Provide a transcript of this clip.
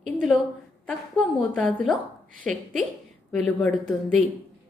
ఇందులో తక్కువ మోతాదులో శక్తి వెలువడుతుంది.